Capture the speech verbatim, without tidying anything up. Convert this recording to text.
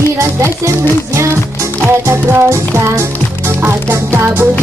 И раздай всем друзьям, это просто. А когда будет